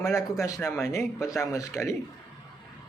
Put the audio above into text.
Melakukan senaman ini, pertama sekali,